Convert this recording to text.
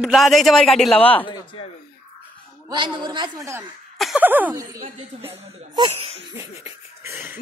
நான் ஜெயிச்ச மாதிரி காட்டிடலாமா? அந்த ஒரு மேட்ச் மட்டும்.